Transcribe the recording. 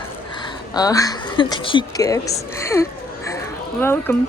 А, такий кекс. Welcome.